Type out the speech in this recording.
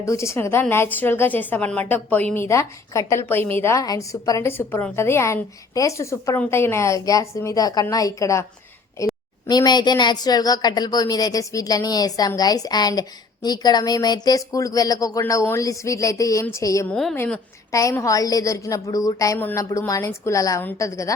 లడ్డు చేసాం కదా, న్యాచురల్గా చేస్తామన్నమాట పొయ్యి మీద, కట్టెల పొయ్యి మీద. అండ్ సూపర్ అంటే సూపర్ ఉంటుంది. And taste super ఉంటాయి గ్యాస్ మీద కన్నా ఇక్కడ. మేమైతే న్యాచురల్గా కట్టెల పొయ్యి మీద అయితే స్వీట్లన్నీ వేస్తాం గైస్. అండ్ ఇక్కడ మేమైతే స్కూల్కి వెళ్ళకోకుండా ఓన్లీ స్వీట్లు అయితే ఏం చేయము. మేము టైం హాలిడే దొరికినప్పుడు, టైం ఉన్నప్పుడు, మార్నింగ్ స్కూల్ అలా ఉంటుంది కదా.